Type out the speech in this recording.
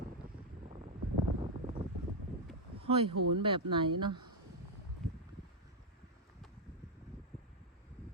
ห้อยโหนแบบไหนเนาะ